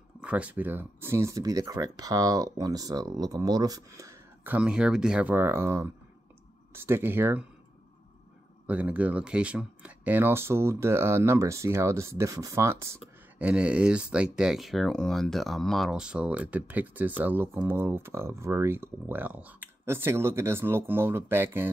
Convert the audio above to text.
Correct speed seems to be the correct pile on this locomotive. Coming here, we do have our sticker here, looking a good location, and also the numbers. See how this is different fonts, and it is like that here on the model, so it depicts this locomotive very well. Let's take a look at this locomotive back in.